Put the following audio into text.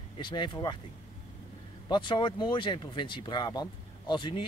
Is mijn verwachting. Wat zou het mooi zijn, provincie Brabant, als u nu